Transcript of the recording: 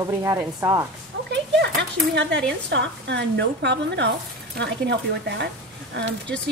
Nobody had it in stock. Okay, yeah, actually we have that in stock. No problem at all. I can help you with that. Just so